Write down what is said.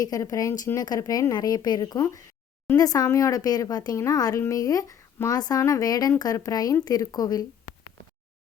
கருப்பராயன், சின்ன கருப்பராயன் நிறைய பேர் இருக்கும். இந்த சாமியோட பேர் பார்த்தீங்கன்னா அருள்மிகு மாசான வேடன் கருப்பராயன் திருக்கோவில்.